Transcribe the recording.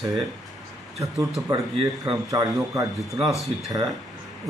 से चतुर्थ वर्गीय कर्मचारियों का जितना सीट है।